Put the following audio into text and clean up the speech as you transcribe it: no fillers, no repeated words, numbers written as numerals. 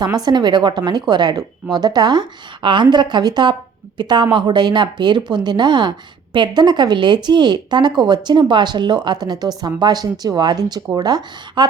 సమస్యను విడగొట్టమని కోరాడు. మొదట ఆంధ్ర కవితా పితామహుడైన పేరు పొందిన పెద్దన కవి లేచి తనకు వచ్చిన భాషల్లో అతనితో సంభాషించి వాదించి కూడా ఆ